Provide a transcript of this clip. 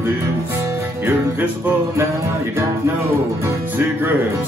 You're invisible now, you got no secrets.